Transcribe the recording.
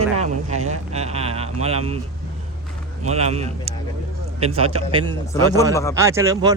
หน้าเหมือนใครนะหมอลำเป็นสจเป็น เฉลิมพลป่ะครับ เฉลิมพล.